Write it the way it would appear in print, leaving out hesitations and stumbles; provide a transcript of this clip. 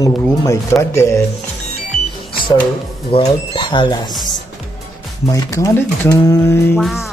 Room, my God, dead. Sa World Palace. My God, guys. Wow.